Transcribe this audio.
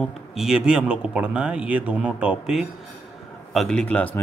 ये भी हम लोग को पढ़ना है। ये दोनों टॉपिक अगली क्लास में।